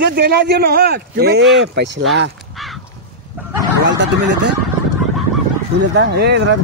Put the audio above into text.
देना दियो ना। ए, पैसला। वालता तुम्हें लेते? तू लेता? ए, जरा।